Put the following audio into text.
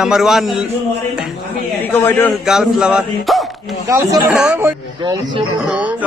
Number 1 কি ক'ব এইটো, গাৰ্লছ লাভাৰ।